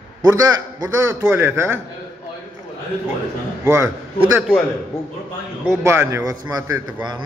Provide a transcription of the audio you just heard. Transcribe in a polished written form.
Burada da tuvalet ha? Evet, ayrı tuvalet. Ayrı tuvalet ha. Bu da tuvalet. Bu banyo. Вот смотрите, ванна.